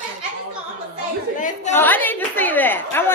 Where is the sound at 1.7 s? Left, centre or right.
Centre.